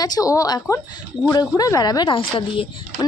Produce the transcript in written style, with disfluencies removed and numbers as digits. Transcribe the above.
আছে, ও এখন ঘুরে ঘুরে বেড়াবে রাস্তা দিয়ে। মানে।